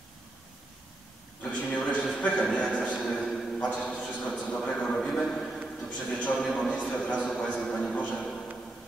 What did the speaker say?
Żeby się nie uleźć w pychę, nie? Jak zaczniemy patrzeć wszystko, co dobrego robimy, to przy wieczornej modlitwie od razu powiedzmy: Panie Boże,